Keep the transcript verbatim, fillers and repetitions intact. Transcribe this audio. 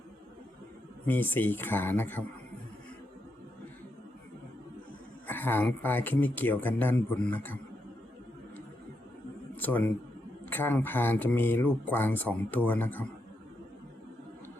มีสี่ขานะครับ หางปลายขึ้นไม่เกี่ยวกันด้านบนนะครับ ส่วนข้างพานจะมีรูปกวางสองตัวนะครับ